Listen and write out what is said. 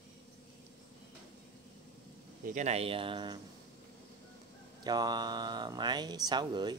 Thì cái này cho máy 6,5.